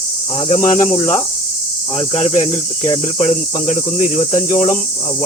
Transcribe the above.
ആകമാനമുള്ള ആൾക്കാർ ക്യാമ്പിൽ പങ്കെടുക്കുന്നു. 25ഓളം.